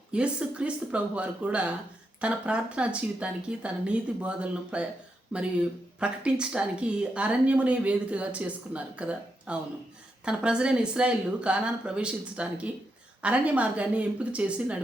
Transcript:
యేసుక్రీస్తు ప్రభు వారు కూడా తన ప్రార్థనా జీవితానికి, తన నీతి బోధలను మరి ప్రకటించడానికి అరణ్యమునే వేదికగా చేసుకున్నారు కదా. అవును, తన ప్రజలైన ఇశ్రాయేలు కనాను ప్రవేశించడానికి అరణ్య మార్గాన్ని ఎంపిక చేసి.